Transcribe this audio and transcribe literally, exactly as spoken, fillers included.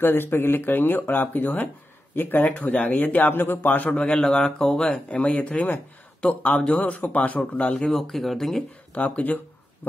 इस पर क्लिक करेंगे और आपकी जो है ये कनेक्ट हो जाएगा। यदि आपने कोई पासवर्ड वगैरह लगा रखा होगा एम आई ए थ्री में तो आप जो है उसको पासवर्ड को डाल के भी ओके कर देंगे तो आपके जो।